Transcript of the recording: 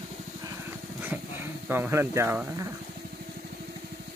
Con nó lên chào á.